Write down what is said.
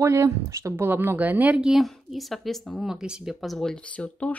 Чтобы было много энергии и, соответственно, вы могли себе позволить все то,